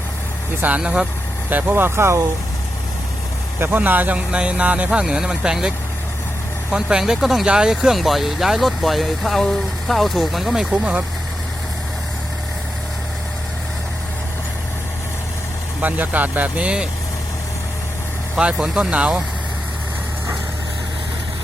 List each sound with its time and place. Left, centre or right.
0.8 s speech: centre
1.5 s speech: right
3.6 s speech: right; by 11.0 s centre
15.8 s speech: right
18.5 s speech: centre
18.9 s speech: centre